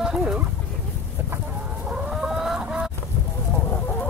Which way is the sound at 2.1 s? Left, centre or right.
Centre.